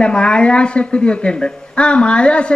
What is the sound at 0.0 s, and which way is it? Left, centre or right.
A man's voice, left.